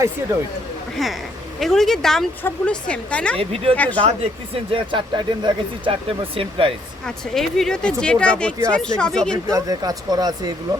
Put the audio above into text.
এটাও একটু। হ্যাঁ, এগুলো কি দাম সবগুলো সেম, তাই না? এই ভিডিওতে যা দেখতেছেন, যে চারটা আইটেম দেখাচ্ছি, চারটে সেম প্রাইস। আচ্ছা, এই ভিডিওতে যেটা দেখছেন সবই কিন্তু কাজ করা আছে এগুলো।